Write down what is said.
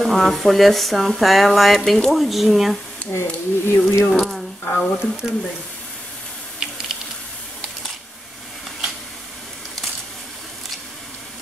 Ó, a folha santa, ela é bem gordinha. É, e a outra também.